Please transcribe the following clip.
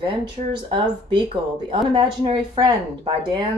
Adventures of Beekle, the Unimaginary Friend by Dan